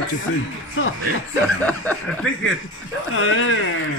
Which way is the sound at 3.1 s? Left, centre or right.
Left.